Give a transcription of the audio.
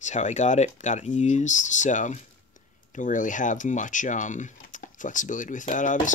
That's how I got it. Got it used, so don't really have much flexibility with that, obviously.